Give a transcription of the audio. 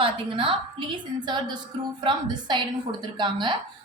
பார்த்தீங்கன்னா, "Please insert the screw from this சைடுன்னு கொடுத்துருக்காங்க.